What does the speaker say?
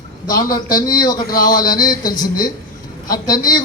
దాంట్లో 10E ఒకటి రావాలి అని తెలిసింది. ఆ 10E.